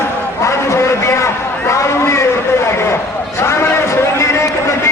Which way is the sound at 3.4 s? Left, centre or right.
Left.